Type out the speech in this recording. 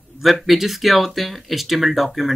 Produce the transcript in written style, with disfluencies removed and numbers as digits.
Web pages क्या होते हैं, HTML document.